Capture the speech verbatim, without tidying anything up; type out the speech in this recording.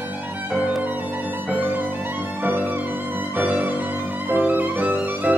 (no speech)